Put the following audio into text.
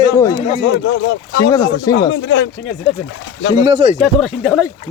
কই শিং মাছ আছে, শিং মাছ। শিং মাছ হইছে। তোমরা শিং দেখো নাই?